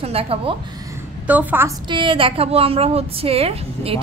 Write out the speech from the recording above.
দেখাবো। তো ফার্স্টে দেখাবো আমরা হচ্ছে।